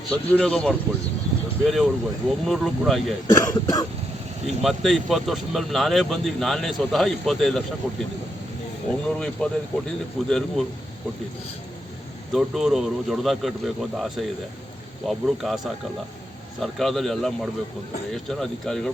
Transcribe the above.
ಸದ್ವಿನಿಯೋಗ ಮಾಡಿಕೊಳ್ಳಿ. ಬೇರೆಯವ್ರಿಗೂ ಆಯ್ತು, ಒಗ್ನೂರ್ಲೂ ಕೂಡ ಹಾಗೆ ಆಯಿತು. ಈಗ ಮತ್ತೆ 20 ವರ್ಷದ ಮೇಲೆ ನಾನೇ ಬಂದು ಈಗ ನಾನೇ ಸ್ವತಃ 25 ಲಕ್ಷ ಕೊಟ್ಟಿದ್ದೀನಿ. ಒಗ್ನೂರಿಗೂ 25 ಕೊಟ್ಟಿದ್ದೀನಿ, ಕುದೇರಿಗೂ ಕೊಟ್ಟಿದ್ದೀನಿ. ದೊಡ್ಡೂರವರು ದೊಡ್ಡದಾಗಿ ಕಟ್ಟಬೇಕು ಅಂತ ಆಸೆ ಇದೆ. ಒಬ್ಬರು ಕಾಸು ಹಾಕಲ್ಲ. ಸರ್ಕಾರದಲ್ಲಿ ಎಲ್ಲ ಮಾಡಬೇಕು ಅಂತಾರೆ. ಎಷ್ಟು ಜನ ಅಧಿಕಾರಿಗಳು.